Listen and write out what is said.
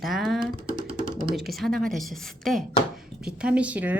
몸이 이렇게 산화가 되셨을 때 비타민C를